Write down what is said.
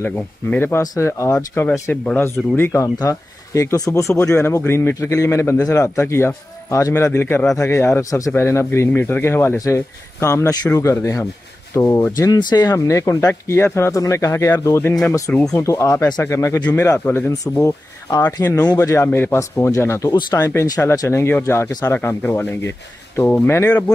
लगा हूँ। मेरे पास आज का वैसे बड़ा ज़रूरी काम था। एक तो सुबह सुबह जो है ना वो ग्रीन मीटर के लिए मैंने बंदे से राब्ता किया। आज मेरा दिल कर रहा था कि यार सबसे पहले ना अब ग्रीन मीटर के हवाले से काम ना शुरू कर दें हम। तो जिनसे हमने कांटेक्ट किया था ना, तो उन्होंने कहा कि यार 2 दिन मैं मसरूफ़ हूँ, तो आप ऐसा करना कि जुमेरात वाले दिन सुबह 8 या 9 बजे आप मेरे पास पहुँच जाना, तो उस टाइम पे इंशाल्लाह चलेंगे और जाके सारा काम करवा लेंगे। तो मैंने और अब्बू।